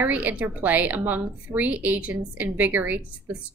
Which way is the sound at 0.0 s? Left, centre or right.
Right.